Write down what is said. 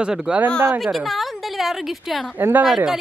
എടുക്കും. അതെന്താ? നാളെ എന്തായാലും വേറൊരു ഗിഫ്റ്റ് വേണം. എന്താണെന്നറിയോ?